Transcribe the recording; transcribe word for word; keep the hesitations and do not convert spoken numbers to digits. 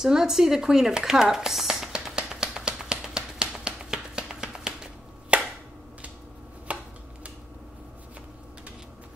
So let's see the Queen of Cups.